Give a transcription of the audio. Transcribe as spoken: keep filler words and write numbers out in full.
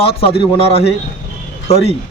साजरी होणार आहे. तरी.